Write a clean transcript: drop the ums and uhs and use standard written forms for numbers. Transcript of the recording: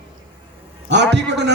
ఆ టీ కొట్టు.